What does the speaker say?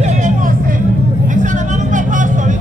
Yɛ no ɔsɛ ɛkyɛ nananom bɛkɔ asɔre.